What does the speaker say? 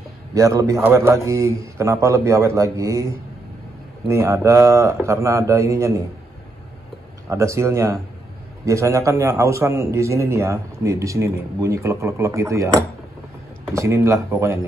Biar lebih awet lagi. Kenapa lebih awet lagi? Nih ada, karena ada ininya nih. Ada sealnya. Biasanya kan yang aus kan di sini nih ya. Nih di sini nih bunyi klek klek klek gitu ya. Di sini lah pokoknya nih.